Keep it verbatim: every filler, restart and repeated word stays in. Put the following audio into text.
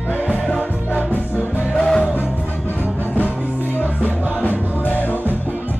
Pero nunca prisionero, y sigo siendo aventurero.